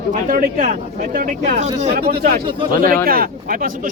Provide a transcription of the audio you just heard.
13 টাকা, 13 টাকা, 13 50, 14 টাকা, 5।